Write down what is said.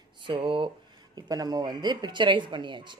So இப்போ நம்ம வந்து பிக்சரைஸ் பண்ணியாச்சு.